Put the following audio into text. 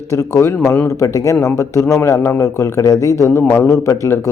திருக்கோவில் மலனூர்பேட்டைங்க. நம்ம திருவண்ணாமலை அண்ணாமலையார் கோயில் கிடையாது. இது வந்து மலனூர்பேட்டையில் இருக்க.